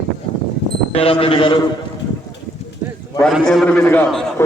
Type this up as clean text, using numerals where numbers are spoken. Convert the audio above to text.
జయరాం రెడ్డి గారు వారి చేతుల మీదుగా.